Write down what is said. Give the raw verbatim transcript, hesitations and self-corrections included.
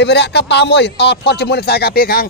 វរៈកបាមួយអត់ផុតជាមួយនឹងខ្សែការពារខាង។